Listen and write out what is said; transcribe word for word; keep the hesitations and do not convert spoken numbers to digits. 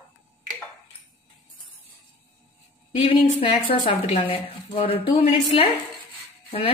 Evening ஸ்நாக்ஸாக சாப்பிட்டுக்கலாங்க. ஒரு two மினிட்ஸில் நம்ம.